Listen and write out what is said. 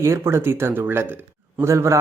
ஏற்படுத்தி தந்துள்ளது. முதல்வர்.